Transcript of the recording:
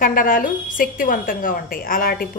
కండరాలు శక్తివంతంగా ఉంటాయి. అలాంటి.